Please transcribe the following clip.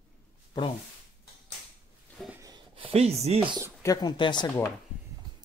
Pronto. Fiz isso, o que acontece agora?